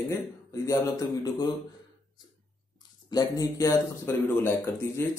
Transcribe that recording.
और यदि आपने अब तक वीडियो को लाइक नहीं किया है तो सबसे पहले वीडियो को लाइक कर दीजिए।